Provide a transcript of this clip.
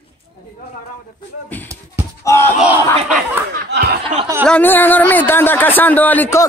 La niña Normita anda cazando alicoque.